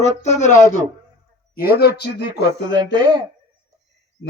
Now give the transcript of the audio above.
క్రొత్తది రాదు. ఏదొచ్చింది కొత్తదంటే?